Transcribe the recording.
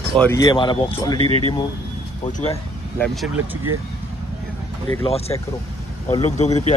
और ये हमारा box already ready हो चुका है, लैमिनेशन भी लग चुकी है। और ये ग्लॉस चेक करो और लुक दो।